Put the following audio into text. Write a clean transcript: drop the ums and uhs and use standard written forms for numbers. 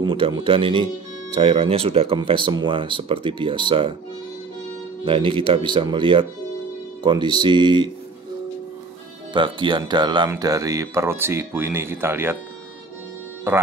Mudah-mudahan ini cairannya sudah kempes semua seperti biasa. Nah, ini kita bisa melihat kondisi bagian dalam dari perut si ibu ini. Kita lihat.